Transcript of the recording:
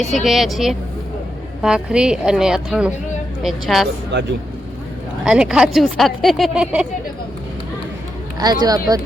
બેસી ગયા છીએ. ભાખરી અને અથાણું ને છાશ. કાજુ. અને કાજુ સાથે. આ જો આ.